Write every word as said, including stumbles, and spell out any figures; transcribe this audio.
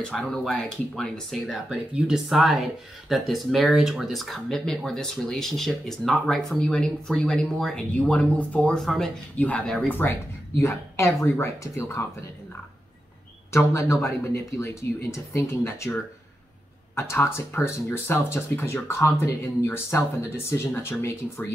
I don't know why I keep wanting to say that, but if you decide that this marriage or this commitment or this relationship is not right from you any for you anymore and you want to move forward from it, you have every right. You have every right to feel confident in that. Don't let nobody manipulate you into thinking that you're a toxic person yourself just because you're confident in yourself and the decision that you're making for you.